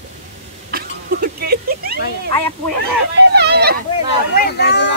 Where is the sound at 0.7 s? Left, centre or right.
Right.